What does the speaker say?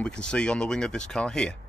We can see on the wing of this car here.